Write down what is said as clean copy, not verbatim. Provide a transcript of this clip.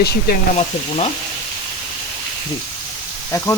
দেশি ট্যাংরা মাছের পোনা ফ্রি। এখন।